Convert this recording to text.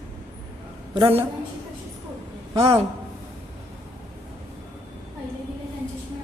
बरोबर ना? सगळ्यांशी तशीच बोलते. हां. पहिले दिले त्यांच्याशी.